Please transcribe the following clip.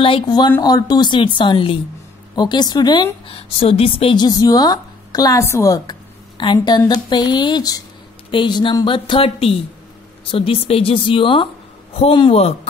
Like one or two seeds only. Okay student, so this page is your classwork, and turn the page, page number 30. So this page is your homework.